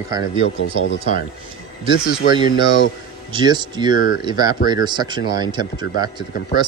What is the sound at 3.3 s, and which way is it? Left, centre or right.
Speech, centre.